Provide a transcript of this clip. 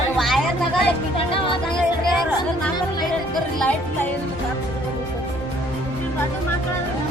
Light ಇಲ್ಲ, ಏನಿಲ್ಲ.